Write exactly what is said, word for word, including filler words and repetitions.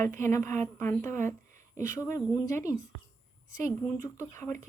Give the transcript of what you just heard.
ফেনা ভাত, পান্তা ভাত এসবের গুণ জানিস? সেই গুণযুক্ত খাবার।